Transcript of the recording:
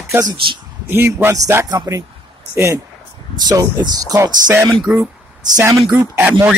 Cousin, he runs that company, and so it's called Salmon Group. Salmon Group at Morgan.